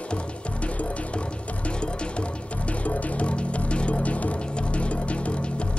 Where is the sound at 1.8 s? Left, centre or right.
Left.